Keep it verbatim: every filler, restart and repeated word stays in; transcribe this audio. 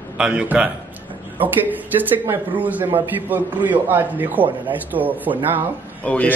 I'm your guy. Okay, just take my brews and my people through your art le corner la store for now. Oh, yeah.